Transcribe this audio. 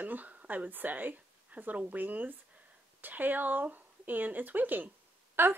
I would say. Has little wings, tail, and it's winking.